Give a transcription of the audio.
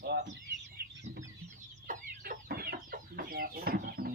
Isa o.